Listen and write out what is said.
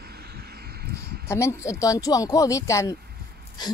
ถ้าแม่นตอนช่วงโควิดกัน